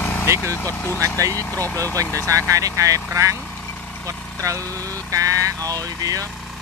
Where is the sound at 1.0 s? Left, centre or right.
Right.